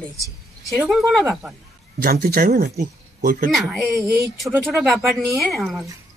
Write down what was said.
সেরকম কোনো ব্যাপার না। জানতে চাইবেন আপনি কৈফিয়ত? না, এই ছোট ছোট ব্যাপার নিয়ে আমার।